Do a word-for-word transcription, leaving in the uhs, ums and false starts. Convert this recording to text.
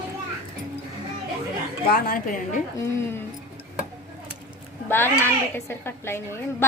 బాగా నానిపోయాయండి. బాగా నానబెట్టేసరికి అట్లా అయినాయి.